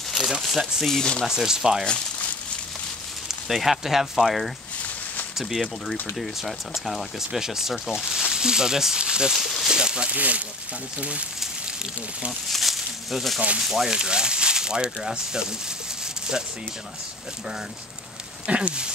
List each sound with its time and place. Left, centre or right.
0.2 s speech: centre
0.8 s speech: centre
1.2 s speech: centre
3.3 s speech: centre
9.3 s speech: centre
9.7 s a sound: centre
10.1 s speech: right
12.4 s a sound: centre
13.6 s speech: centre
18.5 s speech: centre